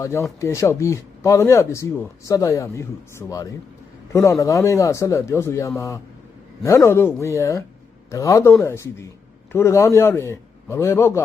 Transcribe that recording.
ကြောင်းတင်လျှောက်ပြီးပါသမျှပစ္စည်းကိုဆက်သရမည်ဟုဆိုပါတယ်။ထို့နောက်နဂါးမင်းကဆက်လက်ပြောဆိုရာမှာနန်းတော်သို့ဝင်ရန်တံခါးသုံးတန်ရှိသည်။ထိုတံခါးများတွင်မလွယ်ပေါက်က